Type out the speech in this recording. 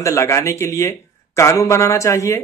लगाने के लिए कानून बनाना चाहिए।